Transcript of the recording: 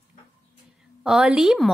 Early.